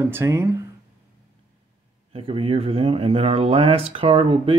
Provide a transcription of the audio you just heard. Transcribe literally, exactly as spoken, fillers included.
Heck of a year for them. And then our last card will be.